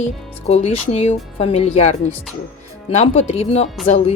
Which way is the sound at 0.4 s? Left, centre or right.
Left.